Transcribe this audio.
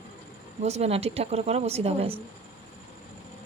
বসবে না, ঠিকঠাক করে করো, বসিয়ে দাও ব্যাস।